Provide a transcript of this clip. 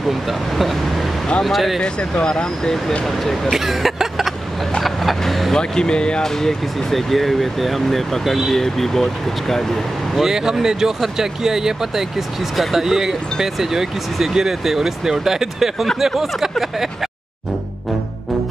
घूमता। हमारे पैसे तो आराम से इतने खर्चे कर दिए। बाकी में यार ये किसी से गिरे हुए थे, हमने पकड़ लिए भी, बहुत कुछ खा लिए। ये हमने जो खर्चा किया ये पता है किस चीज़ का था, ये पैसे जो है किसी से गिरे थे और इसने उठाए थे, हमने उसका खाया।